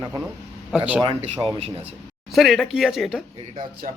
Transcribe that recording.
না কোনো। ওয়ারেন্টি সহ মেশিন আছে। স্যার, এটা কি আছে এটা? এটা হচ্ছে।